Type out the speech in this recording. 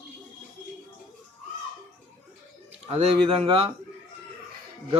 అదేవిధంగా.